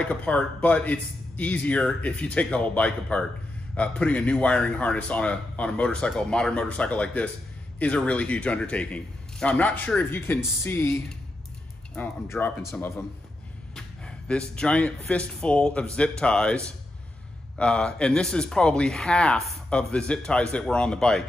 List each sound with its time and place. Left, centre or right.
0.0 s speech: centre